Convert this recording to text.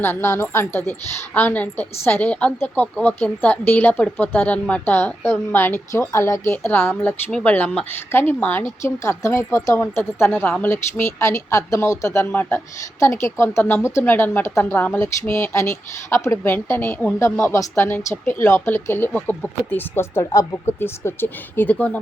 అన్నాను అంటది. అని అంటే సరే అంతే ఒకంత డీలా పడిపోతారనమాట మాణిక్యం అలాగే రామలక్ష్మి వాళ్ళమ్మ. కానీ మాణిక్యంకి అర్థమైపోతూ ఉంటుంది తన రామలక్ష్మి అని అర్థమవుతుంది అనమాట. తనకి కొంత నమ్ముతున్నాడు అనమాట తన రామలక్ష్మి అని. అప్పుడు వెంటనే ఉండమ్మ వస్తానని చెప్పి లోపలికి వెళ్ళి ఒక బుక్ తీసుకొస్తాడు. ఆ బుక్ తీసుకొచ్చి ఇదిగో.